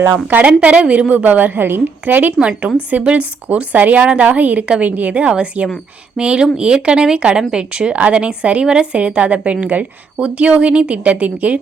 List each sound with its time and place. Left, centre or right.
0.3 s speech: right